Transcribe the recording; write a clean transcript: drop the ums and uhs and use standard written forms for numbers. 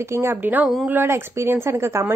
இருக்கீங்க அப்படின்னா உங்களோட எக்ஸ்பீரியன்ஸ் எனக்கு கமெண்ட்.